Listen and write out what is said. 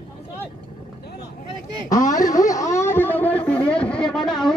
और नुई 8 number player के माना।